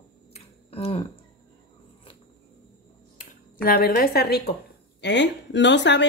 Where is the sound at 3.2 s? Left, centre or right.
Left.